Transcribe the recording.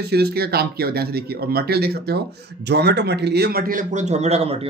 Series का काम किया हुआ, ध्यान से देखिए। और मटेरियल देख सकते हो, जोमेटो मटेरियल, ये जो मटेरियल है पूरा जोमेटो का मटेरियल।